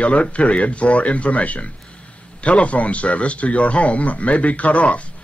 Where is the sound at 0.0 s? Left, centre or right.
Left.